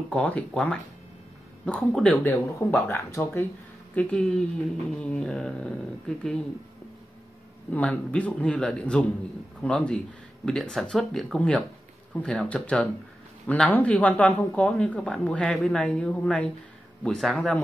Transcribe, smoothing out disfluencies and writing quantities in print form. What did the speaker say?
Có thì quá mạnh, nó không có đều đều, nó không bảo đảm cho cái mà ví dụ như là điện dùng không nói làm gì, bị điện sản xuất, điện công nghiệp không thể nào chập chờn. Nắng thì hoàn toàn không có, như các bạn mùa hè bên này, như hôm nay buổi sáng ra.